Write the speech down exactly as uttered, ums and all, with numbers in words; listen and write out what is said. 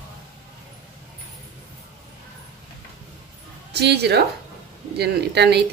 ଚିଜ୍ର ଯେନ୍ ଇଟା ନେଇ।